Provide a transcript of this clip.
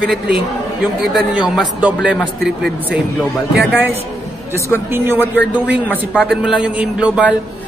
Definitely, yung kita niyo mas doble, mas triple sa AIM Global. Kaya guys, just continue what you're doing. Masipagan mo lang yung AIM Global.